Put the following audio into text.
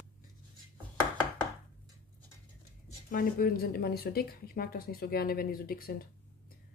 Meine Böden sind immer nicht so dick. Ich mag das nicht so gerne, wenn die so dick sind.